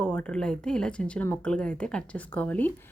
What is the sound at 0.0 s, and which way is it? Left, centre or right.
Speech, centre.